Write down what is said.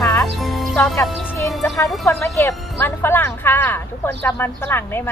ซอกับพี่ชินจะพาทุกคนมาเก็บมันฝรั่งค่ะ ทุกคนจำมันฝรั่งได้ไหม?